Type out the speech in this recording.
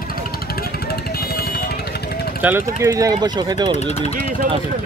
তাহলে তো কেউ এই জায়গায় বসে খাইতে পারো যদি আসে।